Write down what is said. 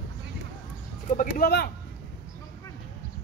Cukup bagi dua, Bang.